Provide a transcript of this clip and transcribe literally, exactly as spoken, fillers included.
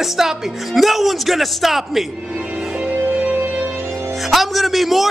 Stop me. No one's gonna stop me. I'm gonna be more.